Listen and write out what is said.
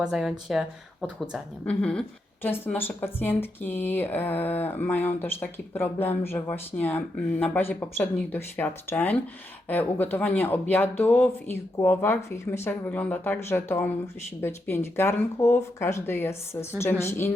Zająć się odchudzaniem. Mhm. Często nasze pacjentki mają też taki problem, że właśnie na bazie poprzednich doświadczeń ugotowanie obiadu w ich głowach, w ich myślach wygląda tak, że to musi być 5 garnków, każdy jest z czymś